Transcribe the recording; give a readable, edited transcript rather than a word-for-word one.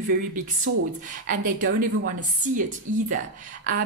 Very big swords, and they don't even want to see it either.